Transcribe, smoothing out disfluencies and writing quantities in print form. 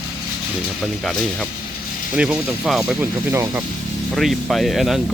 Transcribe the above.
นี่ครับบรรยากาศนี่ครับ วันนี้ผมก็ต้องฟ้าวไปพุ่นครับพี่น้องครับ รีบไปไอ้นั้น